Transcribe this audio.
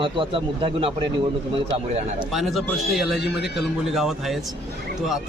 महत्त्वाचा मुद्दा घेऊन आपण या निवडणुकीमध्ये सामोरे जाणार आहोत. पाण्याचा प्रश्न LIGमध्ये कळंबोली गावात आहेच तो आता.